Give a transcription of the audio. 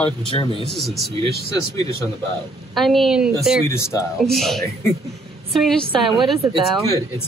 Product of Germany. This isn't Swedish. It says Swedish on the bottle. I mean, Swedish style. Sorry. Swedish style. What is it though? It's good.